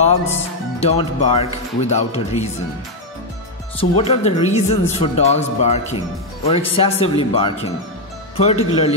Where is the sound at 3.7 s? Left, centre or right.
Centre.